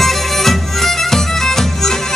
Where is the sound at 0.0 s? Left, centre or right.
Centre.